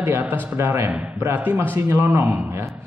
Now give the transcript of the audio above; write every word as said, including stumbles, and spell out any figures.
Di atas pedal rem, berarti masih nyelonong ya.